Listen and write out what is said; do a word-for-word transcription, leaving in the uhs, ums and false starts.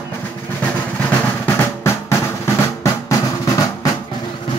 (no speech)